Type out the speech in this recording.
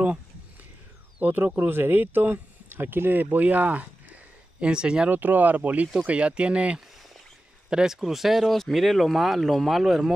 Otro crucerito. Aquí les voy a enseñar otro arbolito que ya tiene 3 cruceros. Mire lo malo hermoso.